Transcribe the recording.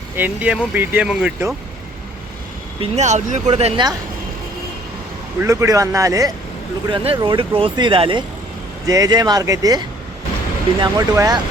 NDMും PTMും കിട്ടും. പിന്നെ അതിൽ കൂടെ തന്നെ ഉള്ളിൽ കൂടി വന്നാൽ, ഉള്ളിൽ കൂടി വന്ന് റോഡ് ക്രോസ് ചെയ്താൽ JJ market, പിന്നെ അങ്ങോട്ട് പോയാൽ.